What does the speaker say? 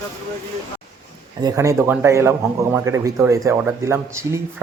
এখানে দোকানটায় এলাম, হংকং মার্কেটের ভিতরে এসে অর্ডার দিলাম চিলি।